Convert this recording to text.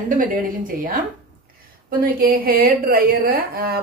രണ്ട് മെത്തേഡിലും ചെയ്യാം. അപ്പൊ നോക്കിയേ, ഹെയർ ഡ്രയർ.